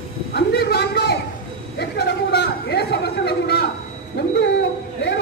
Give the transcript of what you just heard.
అన్ని దాంట్లో ఎక్కడ కూడా ఏ సమస్యలు కూడా ముందు.